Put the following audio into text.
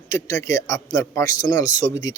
প্রত্যেকটাকে আপনার পার্সোনাল ছবি দিতে।